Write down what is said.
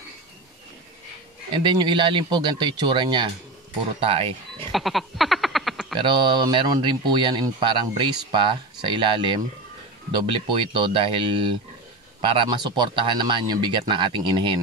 And then yung ilalim po, ganito itsura niya. Puro tae. Pero meron rin po yan in parang brace pa sa ilalim. Doble po ito dahil para masuportahan naman yung bigat ng ating inahin.